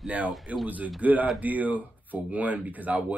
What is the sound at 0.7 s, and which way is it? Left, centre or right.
Speech, right.